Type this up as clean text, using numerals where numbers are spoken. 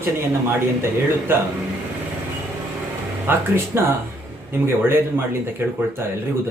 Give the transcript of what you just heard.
ಯೋಚನೆಯನ್ನು ಮಾಡಿ ಅಂತ ಹೇಳುತ್ತಾ, ಆ ಕೃಷ್ಣ ನಿಮಗೆ ಒಳ್ಳೆಯದನ್ನು ಮಾಡಲಿ ಅಂತ ಕೇಳ್ಕೊಳ್ತಾ ಎಲ್ರಿಗೂ.